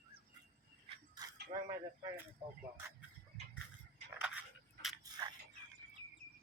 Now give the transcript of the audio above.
ร่างมาจะใช่กันโตกว่า